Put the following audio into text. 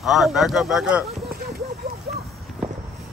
All right, back up, back up.